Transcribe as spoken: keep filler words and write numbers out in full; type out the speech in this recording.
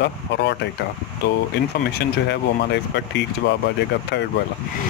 The raw data. तो information जो है वो हमारा इसका ठीक जवाब आ जाएगा थर्ड वाला।